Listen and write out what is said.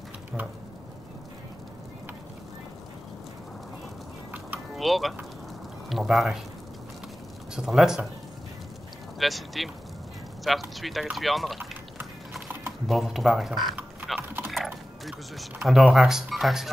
Jao. Wo, hè? Nao berg. Is dat de lètste? Lètste team. Vechte twee taenge twee andere. Bove op de berg dan. Jao. En dao rechs, rechs.